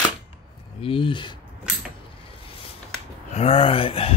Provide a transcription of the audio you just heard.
Eesh. All right.